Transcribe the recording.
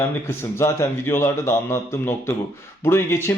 Önemli kısım. Zaten videolarda da anlattığım nokta bu. Burayı geçemiyorum.